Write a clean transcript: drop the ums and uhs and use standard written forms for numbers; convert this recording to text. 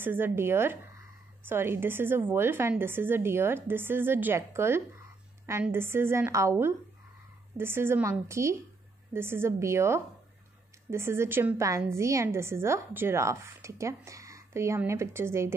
Is a deer, sorry, this is a wolf and this is a deer, this is a jackal and this is an owl, this is a monkey, this is a bear, this is a chimpanzee and this is a giraffe. ठीक है, तो ये हमने pictures देख।